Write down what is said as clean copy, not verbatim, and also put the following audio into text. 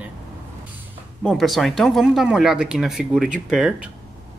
Bom, pessoal, então vamos dar uma olhada aqui na figura de perto.